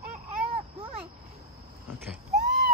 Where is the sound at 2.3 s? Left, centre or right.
Right.